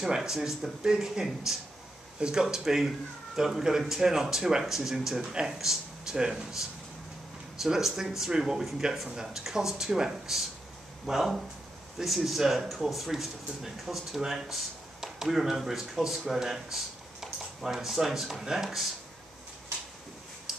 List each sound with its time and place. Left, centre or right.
0.0 s speech: centre
2.1 s speech: centre
7.6 s speech: centre